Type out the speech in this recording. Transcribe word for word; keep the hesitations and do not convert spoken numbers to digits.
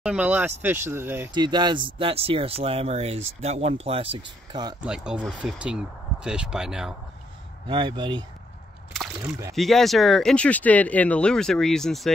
My last fish of the day. Dude, that is, that Sierra Slammer is, that one plastic's caught like over fifteen fish by now. All right, buddy. Get him back. If you guys are interested in the lures that we're using today,